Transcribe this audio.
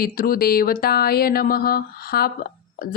पितृदेवताय नमः हा.